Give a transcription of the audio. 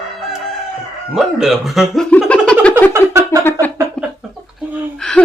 เหมือนเดิม